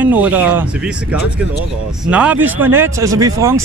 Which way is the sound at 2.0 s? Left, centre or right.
Centre.